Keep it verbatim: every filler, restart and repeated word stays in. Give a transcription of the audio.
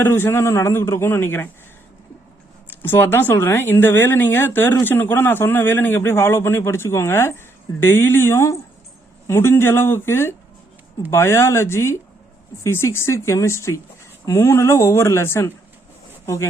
Revision தான் இன்னும் நடந்துகிட்டு இருக்கும்னு நினைக்கிறேன். ஸோ அதான் சொல்கிறேன், இந்த வேலை நீங்கள் தேர்ட் ரிவிஷனுக்கு கூட நான் சொன்ன வேலை நீங்கள் எப்படி ஃபாலோ பண்ணி படிச்சுக்கோங்க. டெய்லியும் முடிஞ்ச அளவுக்கு biology, physics, chemistry மூணுல ஒவ்வொரு லெசன், ஓகே.